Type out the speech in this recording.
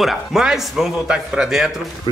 Mas vamos voltar aqui pra dentro,